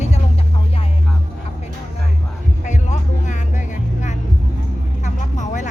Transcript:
นี่จะลงจากเขาใหญ่ขับไปนู่นได้ ไปเลาะดูงานด้วยไงงาน ทำรับเหมาไว้หลาย